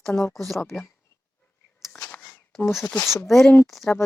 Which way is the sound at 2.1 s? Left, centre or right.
Left.